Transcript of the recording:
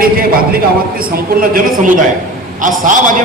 जे भादली गावातली संपूर्ण जनसमुदाय आज 6 वाजे.